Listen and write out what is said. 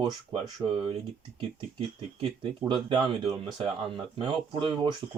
Boşluk var. Şöyle gittik gittik gittik gittik. Burada devam ediyorum mesela anlatmaya. Hop, burada bir boşluk.